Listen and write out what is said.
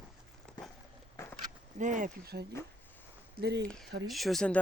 Ne yapayım sence? Nereye tarayayım? Şöyle sen de.